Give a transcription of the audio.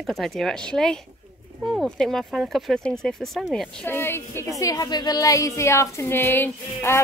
Good idea actually. Oh, I think I might find a couple of things here for Sammy actually. So you can see I have a bit of a lazy afternoon.